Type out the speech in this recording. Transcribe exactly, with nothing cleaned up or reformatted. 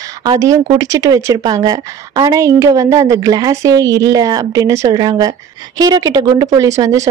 அதையும் குடிச்சிட்டு வச்சிருப்பாங்க. ஆனால் இங்கே வந்து அந்த கிளாஸே இல்லை அப்படின்னு சொல்கிறாங்க. ஹீரோ கிட்ட குண்டு போலீஸ் வந்து.